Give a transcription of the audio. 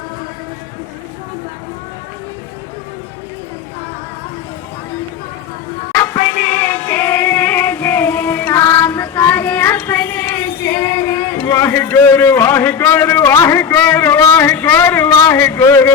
اپنے چیرے دے نام کر اپنے چیرے۔ Waheguru Waheguru Waheguru Waheguru Waheguru.